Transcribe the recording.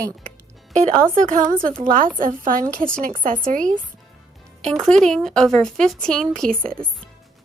It also comes with lots of fun kitchen accessories, including over 15 pieces.